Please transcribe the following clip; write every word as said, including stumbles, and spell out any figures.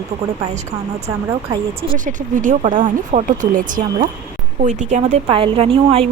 অল্প করে পায়েস খাওয়ানো হচ্ছে, আমরাও খাইয়েছি। সেটা ভিডিও করা হয়নি, ফটো তুলেছি আমরা। ওইদিকে আমাদের পায়েল রানিও আই।